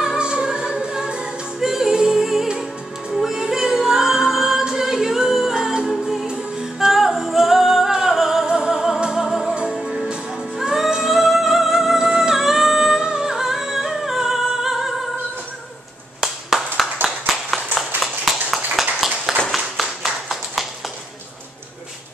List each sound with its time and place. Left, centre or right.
0.0 s music: centre
6.9 s singing: centre
8.5 s music: centre
16.2 s clapping: centre
18.0 s a sound: centre
19.5 s clapping: centre